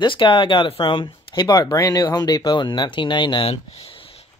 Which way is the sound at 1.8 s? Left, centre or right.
Left.